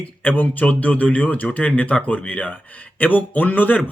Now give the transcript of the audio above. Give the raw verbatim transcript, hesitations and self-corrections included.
এবং চোদ্দ দলীয় জোটের নেতাকর্মীরা এবং অন্যদের।